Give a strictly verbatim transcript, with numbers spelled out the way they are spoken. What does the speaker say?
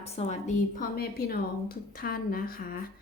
สวัสดีพ่อแม่พี่น้องทุกท่านนะคะ